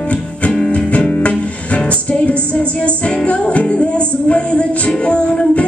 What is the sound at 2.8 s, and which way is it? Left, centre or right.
Music, left.